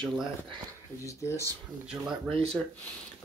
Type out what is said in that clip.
Gillette. I use this Gillette razor.